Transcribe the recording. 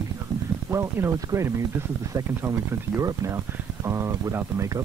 Well, you know, it's great. I mean, this is the second time we've been to Europe now without the makeup.